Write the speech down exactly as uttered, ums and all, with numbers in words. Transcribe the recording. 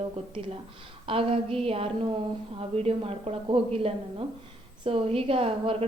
ಗೊತ್ತಿಲ್ಲ. ಹಾಗಾಗಿ ಯಾರನ್ನೂ ಆ ವಿಡಿಯೋ ಮಾಡ್ಕೊಳಕ್ಕೆ ಹೋಗಿಲ್ಲ ನಾನು. ಸೊ ಈಗ ಹೊರಗಡೆ.